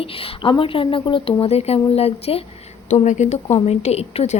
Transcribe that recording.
আমার রান্নাগুলো তোমাদের কেমন লাগছে তোমরা কিন্তু কমেন্টে একটু।